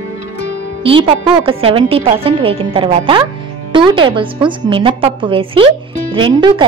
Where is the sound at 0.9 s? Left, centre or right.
Right.